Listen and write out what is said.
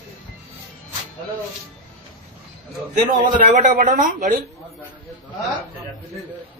দেন আমাদের ড্রাইভারটাকে পাঠানো না গাড়ির।